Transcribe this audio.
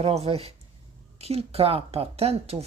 Kilka patentów.